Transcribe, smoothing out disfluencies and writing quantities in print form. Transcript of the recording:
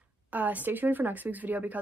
Stay tuned for next week's video because